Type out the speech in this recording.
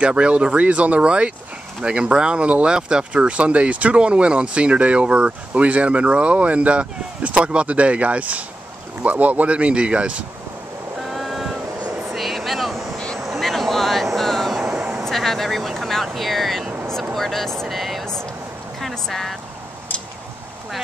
Gabriella DeVries on the right, Megan Brown on the left after Sunday's 2-1 win on Senior Day over Louisiana Monroe. And just talk about the day, guys. What did it mean to you guys? Let's see, it meant a lot to have everyone come out here and support us today. It was kind of sad.